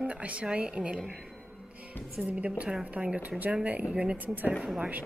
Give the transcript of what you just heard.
Şimdi aşağıya inelim. Sizi bir de bu taraftan götüreceğim ve yönetim tarafı var.